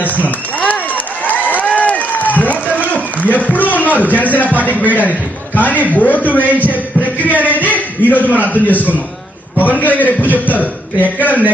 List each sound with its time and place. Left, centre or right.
0.0 s run: left
2.7 s a sound: left
4.6 s a man's voice: left